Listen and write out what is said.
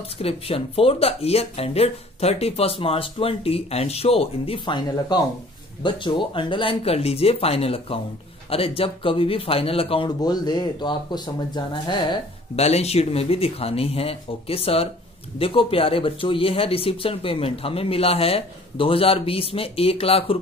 Subscription for the year ended 31 March 20 and show in the final account. बच्चों, underline कर लीजिए final account. अरे जब कभी भी फाइनल अकाउंट बोल दे तो आपको समझ जाना है बैलेंस शीट में भी दिखानी है। ओके सर, देखो प्यारे बच्चों, ये है receipts and payment, हमें मिला है 2020 में 1 लाख।